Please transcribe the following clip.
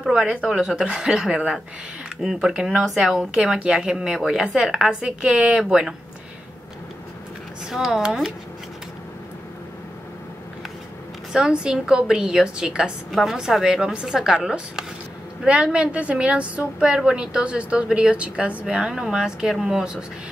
Probar esto o los otros, la verdad, porque no sé aún qué maquillaje me voy a hacer. Así que bueno, son 5 brillos, chicas. Vamos a ver, vamos a sacarlos. Realmente se miran súper bonitos estos brillos, chicas. Vean nomás qué hermosos.